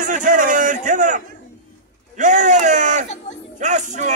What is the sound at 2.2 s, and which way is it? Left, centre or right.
Bellow, right.